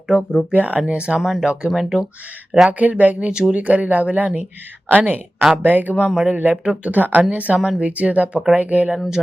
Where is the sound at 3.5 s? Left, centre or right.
Right.